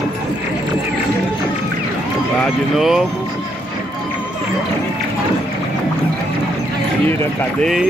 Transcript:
Lá de novo. Tira a cadeira.